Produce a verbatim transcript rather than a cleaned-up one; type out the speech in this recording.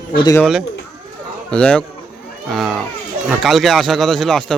ওদিকে বলে। যাই হোক, কালকে আসার কথা ছিল, আসতে।